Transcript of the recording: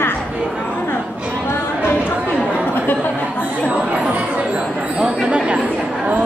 Oh, kenaka.